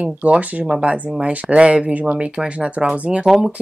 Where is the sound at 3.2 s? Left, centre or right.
Centre.